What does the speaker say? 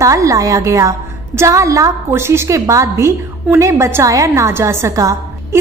लाया गया, जहां लाख कोशिश के बाद भी उन्हें बचाया ना जा सका।